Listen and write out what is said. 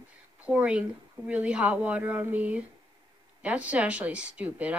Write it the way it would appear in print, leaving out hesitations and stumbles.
Pouring really hot water on me. That's actually stupid.